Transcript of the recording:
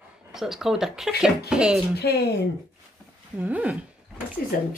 So it's called a Cricut pen. Pen. This is interesting.